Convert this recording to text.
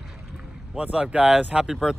What's up, guys? Happy birthday.